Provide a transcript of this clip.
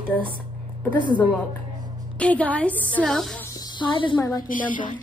This, but this is the look. Okay guys, so 5 is my lucky number.